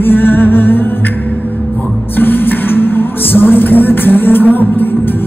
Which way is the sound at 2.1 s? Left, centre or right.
Left.